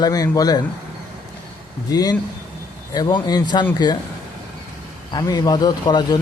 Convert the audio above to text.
আলামিন বলেন, জিন এবং ইনসানকে আমি ইবাদত করার জন্য।